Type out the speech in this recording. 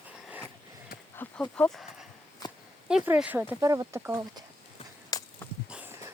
Хоп-хоп-хоп. І прийшли. Тепер от така от.